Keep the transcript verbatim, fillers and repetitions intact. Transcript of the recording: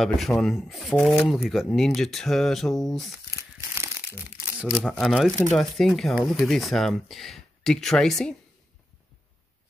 Cybertron form. Look, you've got Ninja Turtles. Sort of unopened, I think. Oh, look at this. Um, Dick Tracy.